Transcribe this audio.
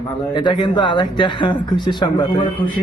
এটা কিন্তু আর একটা খুশির সংবাদ। খুশি।